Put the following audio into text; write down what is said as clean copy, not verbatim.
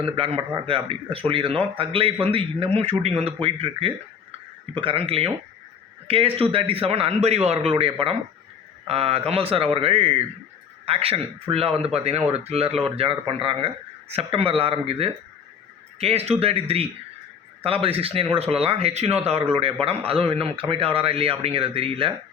வந்து பிளான் பண்ணுறாங்க அப்படின்னு சொல்லியிருந்தோம். தக் லைஃப் வந்து இன்னமும் ஷூட்டிங் வந்து போயிட்டுருக்கு இப்போ கரண்ட்லேயும். KS 237 Anbariv அவர்களுடைய படம். கமல் சார் அவர்கள் ஆக்ஷன் ஃபுல்லாக வந்து பார்த்திங்கன்னா ஒரு த்ரில்லரில் ஒரு ஜேனர் பண்ணுறாங்க. செப்டம்பரில் ஆரம்பிக்குது. KS 233 தளபதி 69 கூட சொல்லலாம். ஹெச் வினோத் அவர்களுடைய படம். அதுவும் இன்னும் கமிட் ஆகிறாரா இல்லையா அப்படிங்கிறது தெரியல.